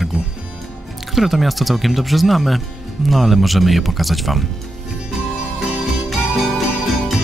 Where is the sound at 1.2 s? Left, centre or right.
Centre.